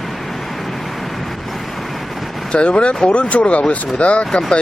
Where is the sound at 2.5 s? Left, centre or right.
Left.